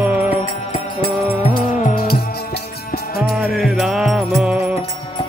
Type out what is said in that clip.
Hare Rama.